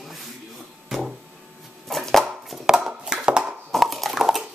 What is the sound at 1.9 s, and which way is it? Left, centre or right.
Chopping, centre.